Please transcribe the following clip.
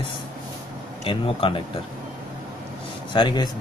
NO contactor. Sorry guys,